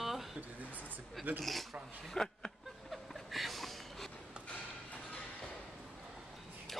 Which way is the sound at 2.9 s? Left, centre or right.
Centre.